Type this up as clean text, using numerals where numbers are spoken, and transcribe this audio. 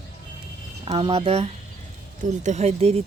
আম আদা তুলতে হয় দেরি।